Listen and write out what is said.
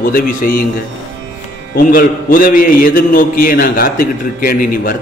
உதவி செய்யுங்க. உங்கள் உதவியை எதிர்நோக்கியே நான் காத்துக்கிட்டு இருக்கேன்னு நீ.